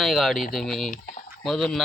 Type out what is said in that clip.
नाही गाडी तुम्ही मधून.